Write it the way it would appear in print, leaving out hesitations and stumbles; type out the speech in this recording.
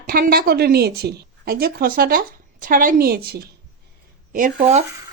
ঠান্ডা করে নিয়েছি। এই যে খোসাটা ছাড়াই নিয়েছি। এরপর।